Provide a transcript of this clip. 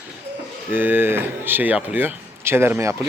Şey yapılıyor. Çelerme yapılıyor.